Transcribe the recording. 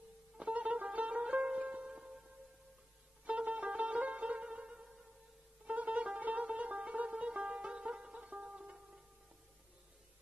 (no speech)